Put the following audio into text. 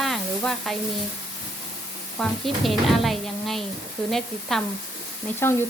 าง หรือว่าใครมี ความคิดเห็นอะไรยังไง คือแนทจะทำในช่อง